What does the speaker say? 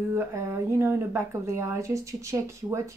You know, in the back of the eye, just to check what